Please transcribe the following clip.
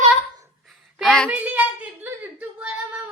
Family, આ કેટલું જુઠ્ઠું બોલે.